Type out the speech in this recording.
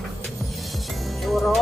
Churro.